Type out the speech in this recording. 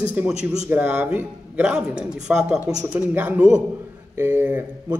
Existem motivos graves, né? De fato, a construtora enganou,